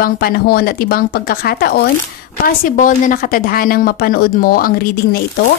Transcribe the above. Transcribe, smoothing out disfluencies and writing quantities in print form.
Ibang panahon at ibang pagkakataon, possible na nakatadhanang mapanood mo ang reading na ito.